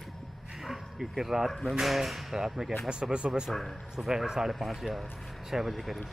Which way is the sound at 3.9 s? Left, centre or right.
Centre.